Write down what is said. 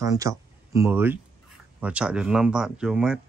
Sang trọng mới và chạy được 5 vạn km.